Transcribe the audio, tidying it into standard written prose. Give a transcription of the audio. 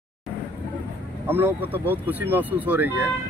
हम लोगों को तो बहुत खुशी महसूस हो रही है।